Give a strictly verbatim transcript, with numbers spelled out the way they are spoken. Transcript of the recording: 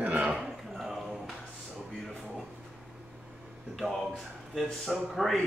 You know. Oh, so beautiful. The dogs. That's so great.